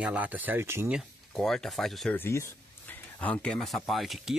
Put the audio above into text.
A lata certinha, corta, faz o serviço. Arranquemos essa parte aqui,